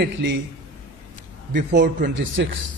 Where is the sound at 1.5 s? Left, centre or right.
Right.